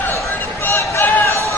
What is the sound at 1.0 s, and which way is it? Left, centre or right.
Run, left.